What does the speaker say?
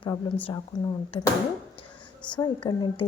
Problems రాకుండా ఉంటుందని. So ఇక్కడ నేను.